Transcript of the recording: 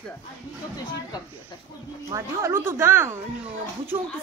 Madiu lu tu dang, nyu buchung.